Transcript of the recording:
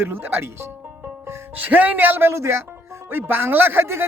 লুলতে বাড়ি এসে সেই নেল বেলু দেয়া ওই বাংলা খাইতে।